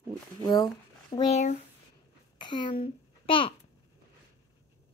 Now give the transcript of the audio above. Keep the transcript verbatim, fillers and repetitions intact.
Will. Will come back.